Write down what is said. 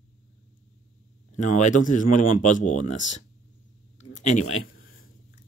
No, I don't think there's more than one Buzzwole in this. Anyway.